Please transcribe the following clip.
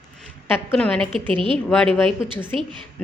టక్కున వెనక్కి తిరిగి వాడి వైపు చూసి.